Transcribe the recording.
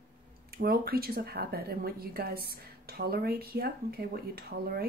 We're all creatures of habit, and what you guys tolerate here, okay, what you tolerate.